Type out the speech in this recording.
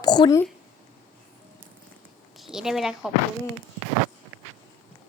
คุณ โอเคได้เวลาขอบคุณ